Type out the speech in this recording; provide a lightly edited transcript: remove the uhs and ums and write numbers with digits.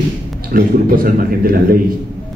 Los grupos al margen de la ley.